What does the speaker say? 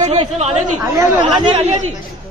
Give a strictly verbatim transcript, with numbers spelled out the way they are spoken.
चलो चलो, आलिया जी, आलिया जी, आलिया जी।